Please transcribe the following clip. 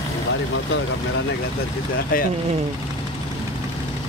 Bari motor kameranya kelihatan kita ya.